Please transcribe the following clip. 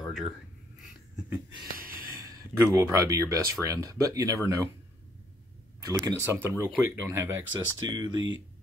Charger. Google will probably be your best friend, but you never know. If you're looking at something real quick, don't have access to the